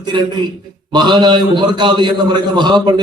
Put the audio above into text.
2 മഹാനായ ഉമർ ഖാദി എന്ന് പറയുന്ന മഹാപണ്ഡിതൻ.